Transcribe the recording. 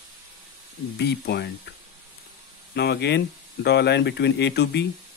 B point. Now again draw a line between A to B.